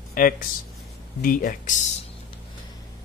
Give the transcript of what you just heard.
X dx.